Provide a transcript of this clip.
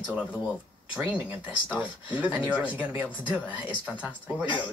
All over the world dreaming of this stuff, and you're actually going to be able to do it. It's fantastic. What about you?